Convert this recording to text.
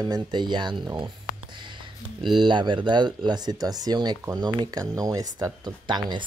Ya no. La verdad, la situación económica no está tan